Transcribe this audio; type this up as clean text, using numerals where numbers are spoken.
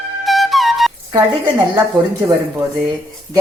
கடுகு நல்லா பொரிஞ்சு வரும்போது.